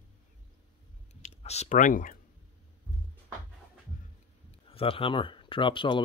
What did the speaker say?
A spring. If that hammer drops all the